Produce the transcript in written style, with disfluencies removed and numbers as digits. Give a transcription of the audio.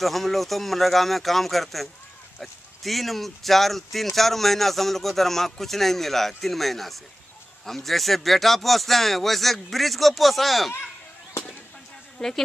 तो हम लोग तो मनरेगा में काम करते हैं। 3-4 महीना से हम लोग को दरमा कुछ नहीं मिला है। 3 महीना से हम जैसे बेटा पोसते हैं वैसे ब्रिज को पोसा है हम। लेकिन।